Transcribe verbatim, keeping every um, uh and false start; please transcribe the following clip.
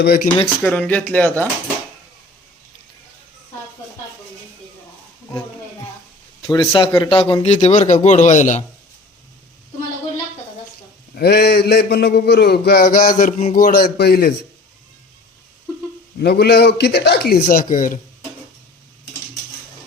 पैकी मिक्स करून घेतले आता. साखर टाकून घेते जरा गोड व्हायला. थोडी साखर टाकून घेते बरं का गोड व्हायला. तुम्हाला गोड लागतं का जास्त? ए, लय पण नको करू, गा गाजर पण गोड आहेत पहिलेच. नको लय हो, किती टाकली साखर?